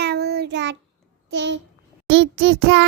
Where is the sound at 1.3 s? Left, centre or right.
Right.